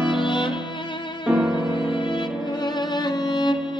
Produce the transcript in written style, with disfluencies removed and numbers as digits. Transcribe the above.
(no speech)